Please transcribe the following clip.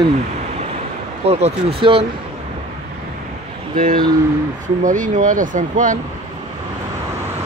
Por construcción del submarino Ara San Juan.